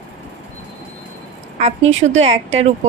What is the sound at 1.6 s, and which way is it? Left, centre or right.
Speech, right.